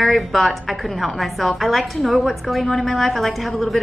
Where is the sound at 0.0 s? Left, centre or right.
Centre.